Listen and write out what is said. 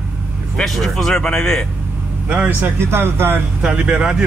Difusor. Fecha o difusor pra nós ver. Não, esse aqui tá liberado.